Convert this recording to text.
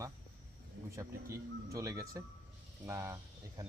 গুইসাপটি কি চলে গেছে না এখানে।